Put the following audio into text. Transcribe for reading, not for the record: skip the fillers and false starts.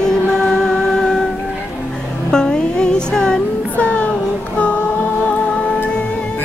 มา ปล่อยให้ฉันเฝ้าคอย